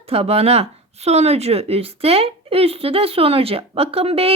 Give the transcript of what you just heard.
Tabana, sonucu üste, üstü de sonuca. Bakın B.